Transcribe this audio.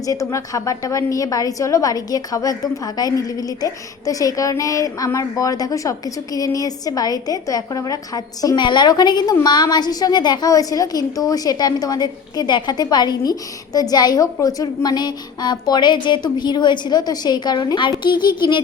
যে তোমরা খাবার টাবার নিয়ে বাড়ি চলো, বাড়ি গিয়ে খাবো একদম ফাঁকায় নিলিবিলিতে। তো সেই কারণে আমার বর দেখো সব কিছু কিনে নিয়ে এসছে বাড়িতে। তো এখন আমরা খাচ্ছি। মেলার ওখানে কিন্তু মা মাসির সঙ্গে দেখা হয়েছিল, কিন্তু সেটা আমি তোমাদেরকে দেখাতে পারিনি। তো যাই হোক, প্রচুর মানে পরে যেহেতু ভিড় হয়েছিল তো সেই কারণে। আর কি কি কিনে।